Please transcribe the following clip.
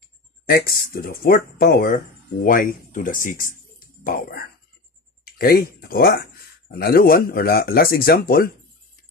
X to the fourth power, y to the sixth power. Okay, nakuha. Another one, or last example.